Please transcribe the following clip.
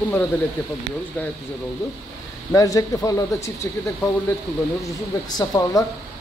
Bunlara da led yapabiliyoruz. Gayet güzel oldu. Mercekli farlarda çift çekirdek power led kullanıyoruz. Uzun ve kısa farlar.